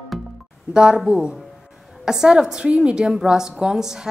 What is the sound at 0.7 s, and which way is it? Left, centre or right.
A woman's voice, centre.